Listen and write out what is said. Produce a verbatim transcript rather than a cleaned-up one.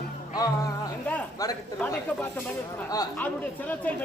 ஆ, ஆ, ஆ. எங்க? வடக்கு தெரு. வடக்கு பார்த்த மாதிரி இருக்கணும். ஆ. அவருடைய சிரசை.